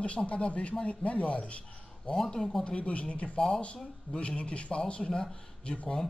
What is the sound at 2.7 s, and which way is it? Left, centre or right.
Speech, left.